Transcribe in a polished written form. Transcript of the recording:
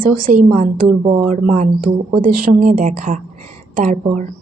তো সেই মান্তুর বর, মান্তু, ওদের সঙ্গে দেখা। তারপর।